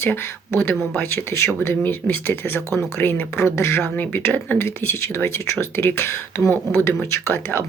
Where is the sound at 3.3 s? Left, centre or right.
Left.